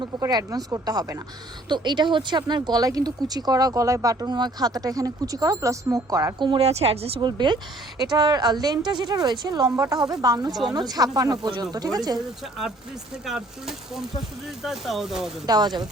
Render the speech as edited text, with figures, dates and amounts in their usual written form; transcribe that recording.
প্রকার অ্যাডভান্স করতে হবে না। তো এটা হচ্ছে আপনার গলায় কিন্তু কুচি করা, গলায় বাটন ওয়ার্ক, হাতাটা এখানে কুচি করা প্লাস স্মোক করা। আর কোমরে আছে অ্যাডজাস্টেবল বেল্ট। এটার লেন্থটা যেটা রয়েছে, লম্বাটা হবে 52, 54, 56 পর্যন্ত, ঠিক আছে? 38 থেকে 48, 50 যদি তাও দেওয়া যাবে। দেওয়া যাবে।